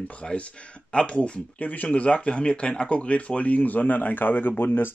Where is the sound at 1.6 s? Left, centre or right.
Left.